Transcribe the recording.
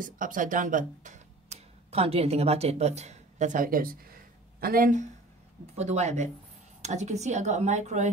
It's upside down, but can't do anything about it, but that's how it goes. And then for the wire bit, as you can see, I got a micro.